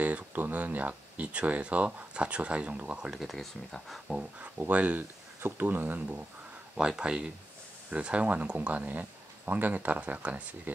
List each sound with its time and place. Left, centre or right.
0.0 s speech: right; by 3.2 s centre
3.2 s speech: centre
4.4 s speech: right
6.8 s speech: centre